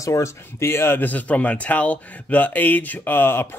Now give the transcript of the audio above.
This is from Mattel. The age